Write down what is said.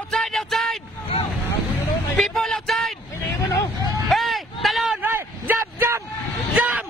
Outside, outside! People outside! Hey! Talon! Hey! Jump, jump! Jump!